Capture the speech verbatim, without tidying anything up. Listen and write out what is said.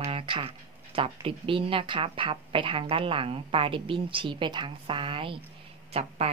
มาค่ะจับริบบิ้นนะคะพับไปทางด้านหลังปลายริบบิ้นชี้ไปทางซ้าย จับปลาย